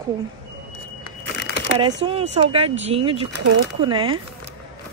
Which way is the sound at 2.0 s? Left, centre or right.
Centre.